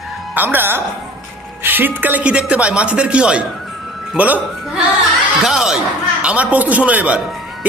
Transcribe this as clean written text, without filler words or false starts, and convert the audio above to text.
আমরা শীতকালে কি দেখতে পাই? মাছেদের কি হয় বলো? ঘা হয়। আমার প্রশ্ন শোনো এবার।